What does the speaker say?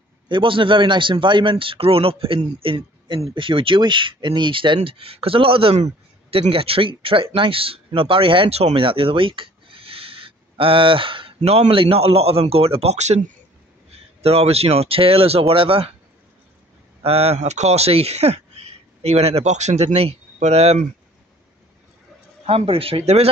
It wasn't a very nice environment growing up in if you were Jewish in the East End, because a lot of them didn't get treated nice. You know, Barry Hearn told me that the other week. Normally, not a lot of them go into boxing. They're always, you know, tailors or whatever. Of course, he went into boxing, didn't he? But Hanbury Street, there is.